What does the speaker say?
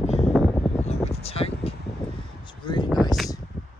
Along with the tank. It's really nice.